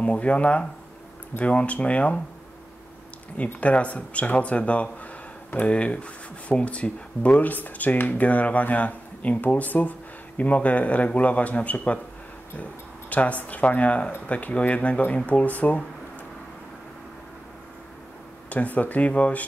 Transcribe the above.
Omówiona. Wyłączmy ją. I teraz przechodzę do funkcji burst, czyli generowania impulsów i mogę regulować na przykład czas trwania takiego jednego impulsu, częstotliwość.